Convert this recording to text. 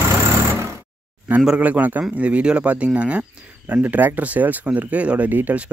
நண்பர்களுக்கு வணக்கம். இந்த வீடியோவில் பார்த்தீங்கன்னாங்க ரெண்டு டிராக்டர் சேல்ஸ்க்கு வந்திருக்கு. இதோட டீட்டெயில்ஸ்.